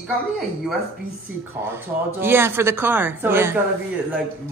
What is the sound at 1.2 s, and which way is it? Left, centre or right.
Speech, centre.